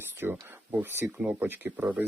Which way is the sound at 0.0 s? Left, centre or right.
Right.